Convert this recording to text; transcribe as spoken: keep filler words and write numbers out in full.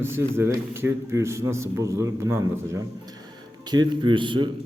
Sizlere kilit büyüsü nasıl bozulur bunu anlatacağım. Kilit büyüsü.